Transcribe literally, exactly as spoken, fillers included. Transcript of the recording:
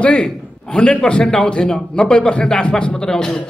चाहिँ hundred percent आउँथेन, नब्बे पर्सेन्ट आसपास मात्रै आउँथ्यो।